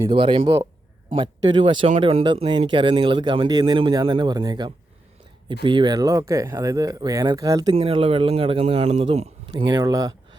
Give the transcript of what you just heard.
ഇത് പറയുമ്പോൾ മറ്റൊരു വശവും കൂടെ ഉണ്ടെന്ന് എനിക്കറിയാം. നിങ്ങളത് കമൻറ്റ് ചെയ്യുന്നതിന് മുമ്പ് ഞാൻ തന്നെ പറഞ്ഞേക്കാം. ഇപ്പോൾ ഈ വെള്ളമൊക്കെ, അതായത് വേനൽക്കാലത്ത് ഇങ്ങനെയുള്ള വെള്ളം കിടക്കുന്ന കാണുന്നതും ഇങ്ങനെയുള്ള